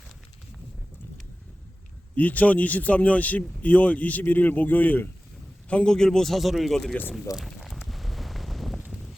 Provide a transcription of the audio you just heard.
2023년 12월 21일 목요일 한국일보 사설을 읽어드리겠습니다.